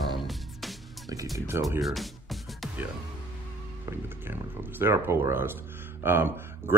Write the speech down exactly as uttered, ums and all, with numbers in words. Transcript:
Um, I think you can tell here. Yeah, if I can get the camera focused. They are polarized. Um,